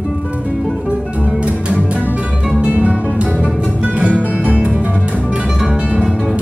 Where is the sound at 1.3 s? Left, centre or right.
Right.